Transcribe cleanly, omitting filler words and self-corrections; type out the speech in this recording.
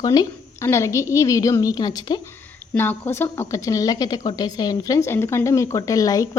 And అలాగే ఈ video మీకు నచ్చితే నా కోసం ఒక చిన్న లైక్ అయితే కొట్టేసేయండి ఫ్రెండ్స్. ఎందుకంటే మీరు కొట్టే లైక్.